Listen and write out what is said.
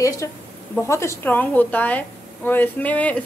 Test बहुत strong होता है और इसमें।